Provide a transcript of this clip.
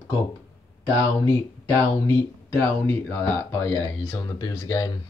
Gob, Downey, Downey, Downey, like that. But yeah, he's on the booze again.